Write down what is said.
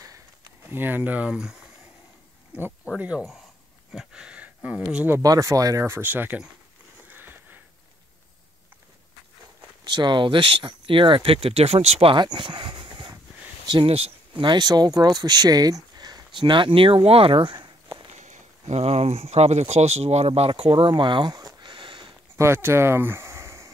And, oh, where'd he go? Oh, there was a little butterfly there for a second. So this year I picked a different spot. It's in this nice old growth with shade. It's not near water. Probably the closest water about a quarter of a mile. But